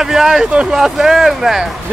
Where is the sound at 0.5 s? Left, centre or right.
Right.